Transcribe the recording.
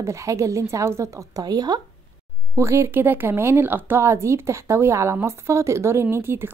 الحاجة اللي انت عاوزة تقطعيها. وغير كده كمان القطاعة دي بتحتوي على مصفى تقدري ان انتي.